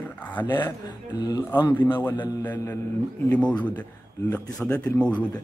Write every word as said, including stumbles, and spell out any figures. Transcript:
على الأنظمة ولا اللي موجودة، الاقتصادات الموجودة.